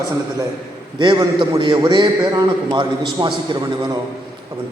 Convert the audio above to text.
வசனத்தில் தேவன் தம்முடைய ஒரே பேரான குமாரனை விசுவாசிக்கிறவன் எவனோ அவன்.